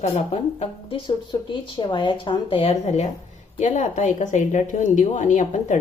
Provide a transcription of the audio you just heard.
आपण अगदी सुटसुटीत शेवाया छान तयार झाल्या. याला आता एका साईडला ठेवून देऊ आणि आपण.